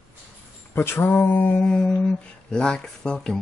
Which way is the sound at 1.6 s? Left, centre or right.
Centre.